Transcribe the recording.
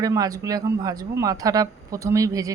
মাছগুলো এখন ভাজবো। মাথাটা প্রথমেই ভেজে।